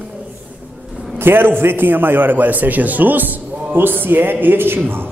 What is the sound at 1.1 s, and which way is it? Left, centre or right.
A man's voice, right.